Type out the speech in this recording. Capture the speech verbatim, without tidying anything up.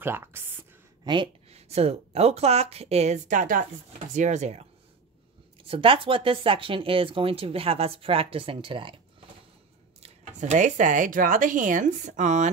O'clocks, right? So o'clock is dot, dot, zero, zero. So that's what this section is going to have us practicing today. So they say, draw the hands on.